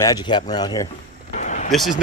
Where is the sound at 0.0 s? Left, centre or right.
Centre.